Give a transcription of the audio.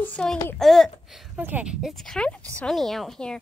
Showing you. Okay, it's kind of sunny out here.